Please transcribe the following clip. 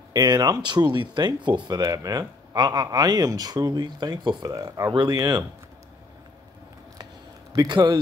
And I'm truly thankful for that, man. I am truly thankful for that. I really am. Because